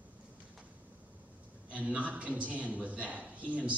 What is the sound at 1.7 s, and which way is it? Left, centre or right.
A man's voice, centre.